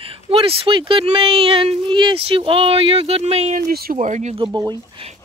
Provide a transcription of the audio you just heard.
What a sweet good man. Yes, you are. You're a good man. Yes, you are. You're a good boy.